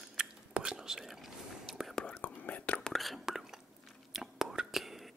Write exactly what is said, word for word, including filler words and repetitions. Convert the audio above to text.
Pues no sé, voy a probar con Metro, por ejemplo, porque